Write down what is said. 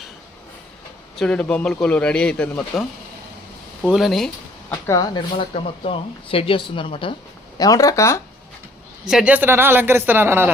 చూడండి, బొమ్మల కొలువు రెడీ అవుతుంది మొత్తం. పూలని అక్క నిర్మలక్క మొత్తం సెట్ చేస్తుంది అనమాట. ఏమంటారు అక్క, సెట్ చేస్తున్నారా అలంకరిస్తున్నారా అనాలా?